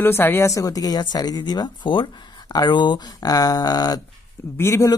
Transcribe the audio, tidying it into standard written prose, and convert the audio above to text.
Value 4 আছে, গতিকে ইয়াত 4 দি দিবা, 4। আৰু বিৰ ভেলু।